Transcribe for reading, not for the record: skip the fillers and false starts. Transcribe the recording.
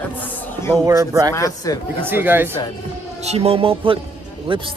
Lower bracket. Massive. You can see, guys, Chimomo put lipstick.